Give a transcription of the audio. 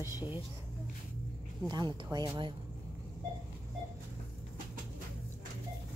Shoes. And down the toy aisle.